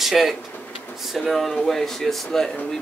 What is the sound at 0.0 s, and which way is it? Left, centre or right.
Speech, centre.